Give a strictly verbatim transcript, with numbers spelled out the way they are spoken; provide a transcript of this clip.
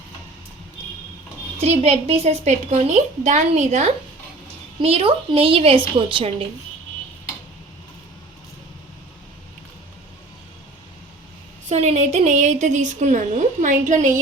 Three bread pieces పెట్టుకొని దాని మీద మీరు నెయ్యి వేసుకోవచ్చండి. సో నేనైతే నెయ్యి అయితే తీసుకున్నాను. మా ఇంట్లో నెయ్యి.